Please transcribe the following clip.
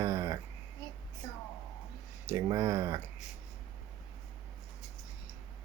ก เลข2 เก่งมาก